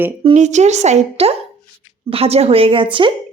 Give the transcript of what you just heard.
নিচের সাইডটা ভাজা হয়ে গেছে।